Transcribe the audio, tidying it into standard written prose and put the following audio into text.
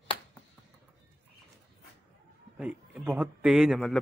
भाई बहुत तेज है, मतलब।